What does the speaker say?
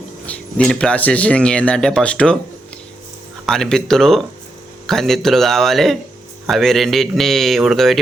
దీని ప్రాసెసింగ్ ఏంటంటే ఫస్ట్ అనిపిత్తులు కందిత్తులు కావాలి. అవి రెండింటిని ఉడకబెట్టి.